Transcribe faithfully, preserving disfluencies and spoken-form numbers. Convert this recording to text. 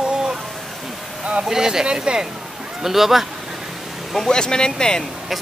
Ah, bumbu es menenten. Bumbu apa? Bumbu es menenten. Es.